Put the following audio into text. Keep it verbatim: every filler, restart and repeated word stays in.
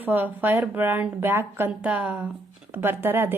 Fire brand back ಅಂತ ಬರ್ತಾರೆ. ಅದೇ.